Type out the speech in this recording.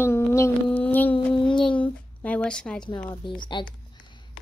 My worst nightmare obbies.